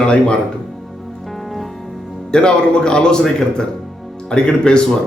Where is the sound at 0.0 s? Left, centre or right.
Left.